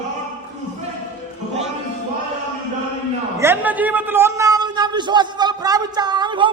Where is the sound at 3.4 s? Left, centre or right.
Centre.